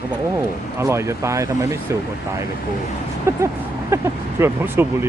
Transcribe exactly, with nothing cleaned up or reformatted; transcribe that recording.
เขาบอกโอ้โหอร่อยจะตายทำไมไม่สูบอดตายเลยกู ชวนผมสูบบุหรี่